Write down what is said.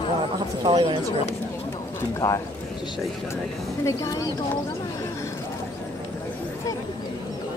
I'll have to follow you on Instagram. 點解？ Just show you that. 人哋計過㗎嘛，即係。